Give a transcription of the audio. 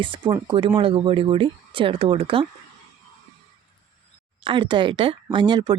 Spoon കുരുമുളക് പൊടി കൂടി ചേർത്ത് കൊടുക്കാം. അടുത്തായിട്ട് മഞ്ഞൾപ്പൊടി.